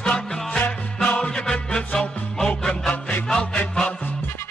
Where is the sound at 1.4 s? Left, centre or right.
Centre.